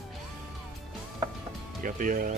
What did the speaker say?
You got the